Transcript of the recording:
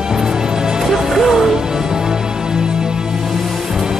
يا حرام.